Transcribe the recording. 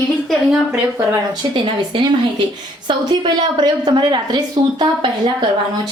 કેવી રીતે અહીંયા પ્રયોગ કરવાનો છે તેના વિશેની માહિતી. સૌથી પહેલાં આ પ્રયોગ તમારે રાત્રે સૂતા પહેલાં કરવાનો છે.